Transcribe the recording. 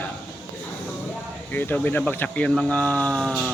Ito binabagsak yung mga.